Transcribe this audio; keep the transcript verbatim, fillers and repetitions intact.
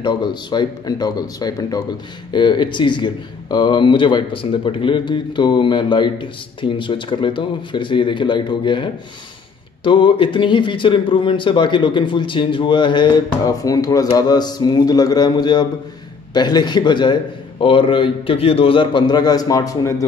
Toggle, swipe and toggle, swipe and toggle, it's easier. मुझे white पसंद है particularly, तो मैं light theme switch कर लेता हूँ। फिर से ये देखिए लाइट हो गया है। तो इतनी ही फीचर इंप्रूवमेंट्स है, बाकी look and feel change हुआ है। फ़ोन थोड़ा ज़्यादा स्मूथ लग रहा है मुझे अब पहले की बजाय, और क्योंकि ये दो हज़ार पंद्रह का स्मार्टफोन है।